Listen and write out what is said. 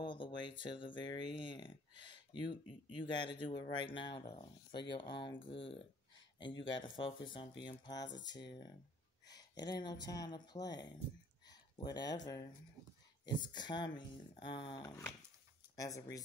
The way to the very end. You got to do it right now, though, for your own good. And you got to focus on being positive. It ain't no time to play. Whatever is coming as a result.